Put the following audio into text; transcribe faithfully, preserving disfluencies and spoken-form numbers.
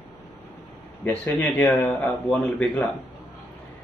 Biasanya dia uh, berwarna lebih gelap.